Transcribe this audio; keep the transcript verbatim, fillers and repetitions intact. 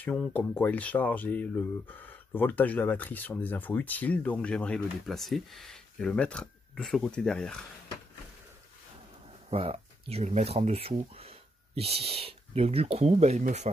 Comme quoi il charge et le, le voltage de la batterie sont des infos utiles, donc j'aimerais le déplacer et le mettre de ce côté derrière. Voilà, je vais le mettre en dessous ici. Donc du coup, bah, il me faut.